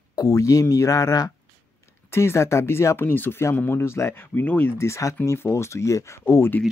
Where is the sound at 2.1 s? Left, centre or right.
Left.